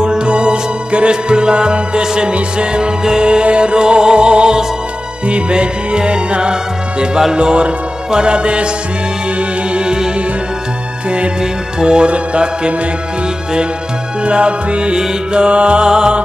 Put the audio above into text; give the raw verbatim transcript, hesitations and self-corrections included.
Luz que resplandece mis senderos y me llena de valor para decir que me importa que me quiten la vida.